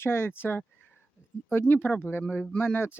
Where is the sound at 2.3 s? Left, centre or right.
Left.